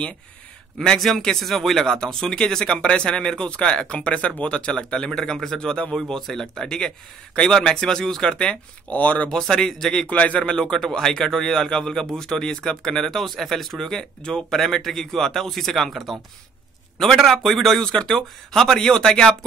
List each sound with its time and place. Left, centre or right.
0.7 s a man's voice: centre
8.9 s a man's voice: left
9.3 s a man's voice: centre
10.0 s a man's voice: left